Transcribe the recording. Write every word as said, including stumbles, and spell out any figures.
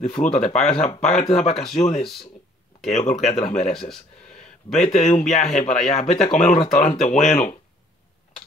Disfrútate, paga esa, págate esas vacaciones, que yo creo que ya te las mereces. Vete de un viaje para allá, vete a comer a un restaurante bueno.